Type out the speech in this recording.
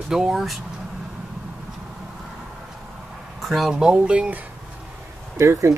Doors, crown molding, air conditioning.